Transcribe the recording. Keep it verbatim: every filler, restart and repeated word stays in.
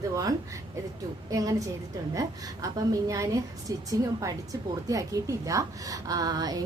ഇത് വൺ, ഇത് ടു എങ്ങനെ ചെയ്തിട്ടുണ്ട്. അപ്പം ഞാൻ സ്റ്റിച്ചിങ്ങും പഠിച്ച് പൂർത്തിയാക്കിയിട്ടില്ല.